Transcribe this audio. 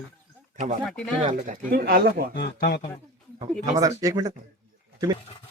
थांबा, तुम्ही आलं का? थांबा, थांबा. थांबा जरा, एक मिनिट. तुम्ही.